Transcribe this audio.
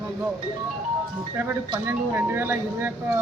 31/12/2021.